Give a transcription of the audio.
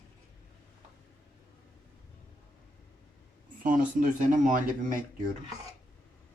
Sonrasında üzerine muhallebimi ekliyorum.